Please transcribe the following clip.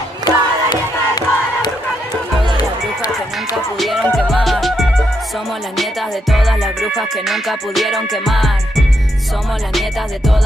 Todas las brujas que nunca pudieron quemar. Somos las nietas de todas las brujas que nunca pudieron quemar. Somos las nietas de todas.